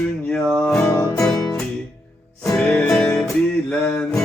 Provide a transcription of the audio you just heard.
Dünyadaki sevilen.